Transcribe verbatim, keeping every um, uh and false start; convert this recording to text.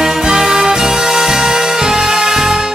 (no speech)